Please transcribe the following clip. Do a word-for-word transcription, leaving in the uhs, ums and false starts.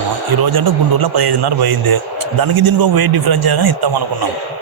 ఈ రోజు అంటే గుంటూరులో పదిహేనున్నర పోయింది. దానికి దీనికి ఒక వెయిట్ డిఫరెన్స్ కానీ ఇస్తాం అనుకున్నాం.